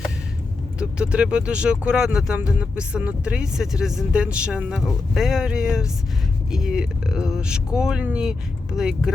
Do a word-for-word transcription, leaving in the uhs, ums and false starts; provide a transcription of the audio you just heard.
Тобто треба дуже акуратно, там, де написано тридцять, residential areas і е, школьні, playground.